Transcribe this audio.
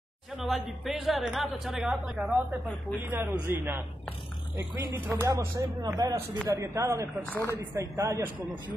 Siamo a Val di Pesa e Renato ci ha regalato le carote per Puina e Rosina. E quindi troviamo sempre una bella solidarietà dalle persone di sta Italia sconosciuta.